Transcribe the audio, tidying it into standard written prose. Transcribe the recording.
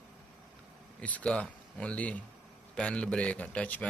इसका only panel break है, touch.